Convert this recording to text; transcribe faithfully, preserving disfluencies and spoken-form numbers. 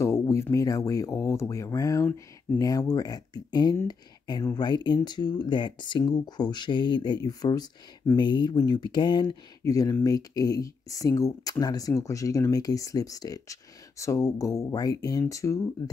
So we've made our way all the way around. Now we're at the end and right into that single crochet that you first made when you began, you're gonna make a single, not a single crochet, you're gonna make a slip stitch. So go right into